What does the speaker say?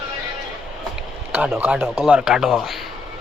કાઢો કાઢો, કલર કાઢો.